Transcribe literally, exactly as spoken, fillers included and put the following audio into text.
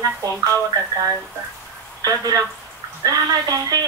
Bongkal gagal. Dia bilang, lah anak pensi.